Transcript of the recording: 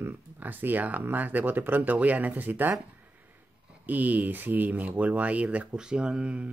así a más de bote pronto voy a necesitar. Y si me vuelvo a ir de excursión.